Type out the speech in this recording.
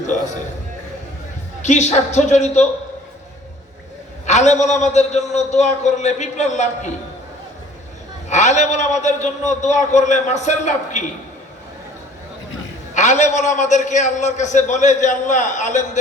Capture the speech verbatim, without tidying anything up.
আছে। কি স্বার্থ জড়িত? আলেম ওলামাদের জন্য দোয়া করলে পিঁপড়ার লাভ কি? আলেম ওলামাদের জন্য দোয়া করলে মাছের লাভ কি? আলেম ওলামাদেরকে আল্লাহর কাছে বলে যে আল্লাহ আলেমদের।